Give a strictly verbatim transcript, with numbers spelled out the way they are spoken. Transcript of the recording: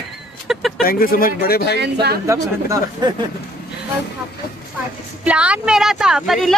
Thank you so much बड़े भाई। Plan मेरा था पर।